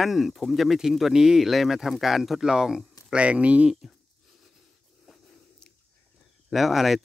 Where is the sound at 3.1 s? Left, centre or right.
Right.